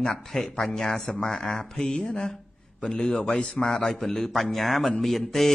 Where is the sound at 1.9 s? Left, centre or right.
Centre.